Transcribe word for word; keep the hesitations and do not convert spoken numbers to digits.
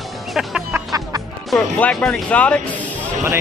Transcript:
Blackburn Exotics. My name.